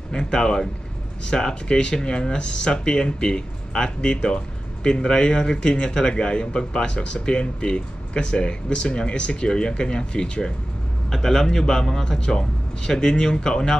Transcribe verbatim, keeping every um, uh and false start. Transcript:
Ng tawag sa application niya na sa P N P at dito, pinriority niya talaga yung pagpasok sa P N P kasi gusto niyang i-secure yung kanyang future. At alam niyo ba, mga kachong, siya din yung kauna.